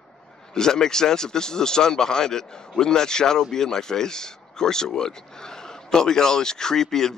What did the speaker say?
Does that make sense? If this is the sun behind it, wouldn't that shadow be in my face? Of course it would. But we got all these creepy